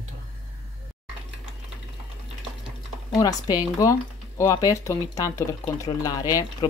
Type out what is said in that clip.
Ora spengo, ho aperto ogni tanto per controllare.